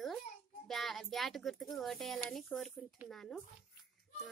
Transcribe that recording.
Bat గుర్తుకు ఓటేయాలని కోరుకుంటున్నాను.